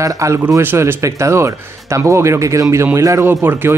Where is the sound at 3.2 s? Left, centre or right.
Right.